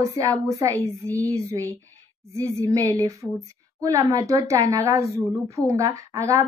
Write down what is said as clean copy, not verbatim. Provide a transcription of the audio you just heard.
Abusa izizwe zizimele futhi. Kulamadodana kaZulu uPhunga.